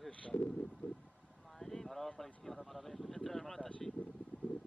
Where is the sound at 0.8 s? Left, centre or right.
Left.